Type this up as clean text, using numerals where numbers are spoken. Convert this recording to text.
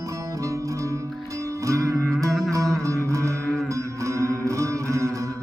(no speech)